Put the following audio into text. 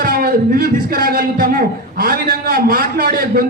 నిధులు తీసుకురాగలుగుతాము. ఆ విధంగా మాట్లాడే.